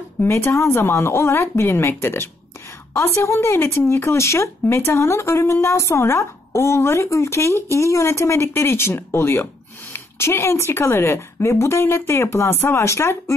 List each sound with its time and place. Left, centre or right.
0.2 s speech: left